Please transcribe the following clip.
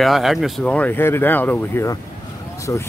Yeah, Agnes is already headed out over here. So